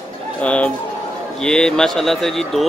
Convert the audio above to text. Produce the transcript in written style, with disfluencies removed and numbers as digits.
ये माशाल्लाह से जी दो।